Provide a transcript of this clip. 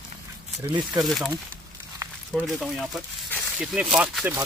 Release कर देता हूँ, छोड़ देता हूँ यहाँ पर। कितने फास्ट से भाग।